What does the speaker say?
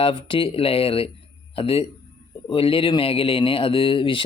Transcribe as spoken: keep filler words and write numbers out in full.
Layer അത് വലിയൊരു മേഖലേന് അത് വിശ.